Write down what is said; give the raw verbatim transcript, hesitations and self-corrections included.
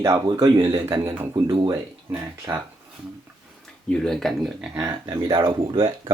ดาวพุธก็อยู่ในเรือนการเงินของคุณด้วยนะครับ อยู่เรือนการเงินนะฮะและมีดาวราหูด้วย